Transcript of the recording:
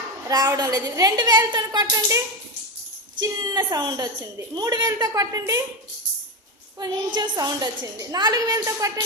రావడం లేదు. 2 వేలతో కొట్టండి, చిన్న సౌండ్ వచ్చింది. 3 వేలతో కొట్టండి, కొంచెం సౌండ్ వచ్చింది. 4 వేలతో కొట్టండి.